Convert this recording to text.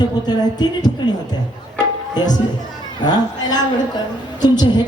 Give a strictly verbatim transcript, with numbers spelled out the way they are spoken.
पोत्याला आहे, तिन्ही ठिकाणी होत्या हे असे. हा. मला आवडतं. तुमचे हे.